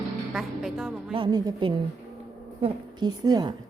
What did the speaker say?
ไป ไปต่อหม่องใหม่ ด้านนี้จะเป็นพวกผีเสื้อ